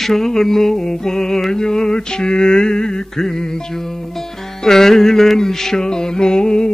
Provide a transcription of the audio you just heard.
Şanova'ya çıkınca, eğlen şano.